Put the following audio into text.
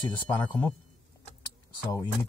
See the spanner come up. So you need